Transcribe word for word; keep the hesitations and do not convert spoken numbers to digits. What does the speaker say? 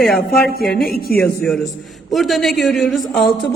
Veya fark yerine iki yazıyoruz. Burada ne görüyoruz? altı.